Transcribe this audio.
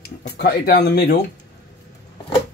I've cut it down the middle.